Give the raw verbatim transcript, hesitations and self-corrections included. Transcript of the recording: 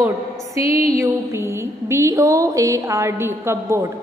C U P B O A R D, cupboard.